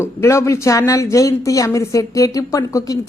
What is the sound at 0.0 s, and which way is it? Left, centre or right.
Speech, centre.